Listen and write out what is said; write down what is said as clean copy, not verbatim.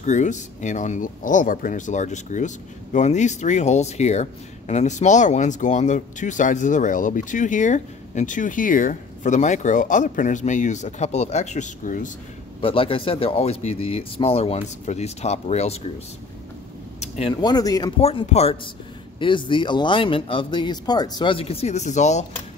Screws, and on all of our printers the larger screws, go in these three holes here, and then the smaller ones go on the two sides of the rail. There'll be two here and two here for the micro. Other printers may use a couple of extra screws, but like I said, there'll always be the smaller ones for these top rail screws. And one of the important parts is the alignment of these parts. So as you can see, this is all